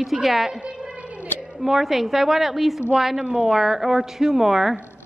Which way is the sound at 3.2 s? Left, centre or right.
Right.